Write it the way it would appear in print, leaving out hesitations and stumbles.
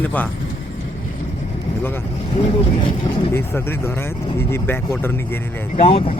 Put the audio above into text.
पहा, हे बघा, ही सगळी घरं आहेत ही जी बॅकवॉटरनी गेलेली आहेत. गाव.